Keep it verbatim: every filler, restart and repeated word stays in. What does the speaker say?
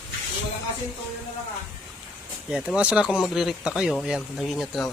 Walang asin, toyo na lang ah. Ayan, ito mga sira, kung magrirekta kayo, ayan, lagyan nyo ito ng